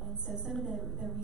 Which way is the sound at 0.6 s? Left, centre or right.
Centre.